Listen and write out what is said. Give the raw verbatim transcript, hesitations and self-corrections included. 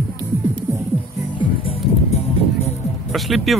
Пошли пиво.